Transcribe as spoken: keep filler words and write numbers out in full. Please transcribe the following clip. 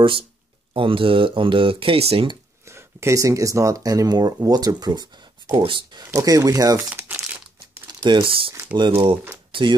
On the on the casing. Casing is not anymore waterproof, of course. Okay, we have this little to use.